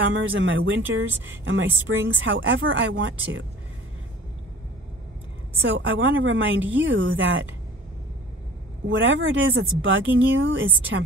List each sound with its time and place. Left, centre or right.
0.1 s speech: right
5.6 s speech: right
8.8 s speech: right